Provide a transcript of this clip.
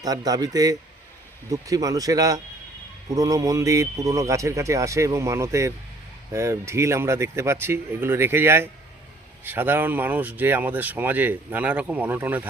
তার দাবিতে দুঃখী মানুষেরা পুরনো মন্দির, পুরনো গাছের কাছে আসে এবং মানতের ঢিল আমরা দেখতে পাচ্ছি, এগুলো রেখে যায়। সাধারণ মানুষ যে আমাদের সমাজে নানা রকম অনটনে থাকে।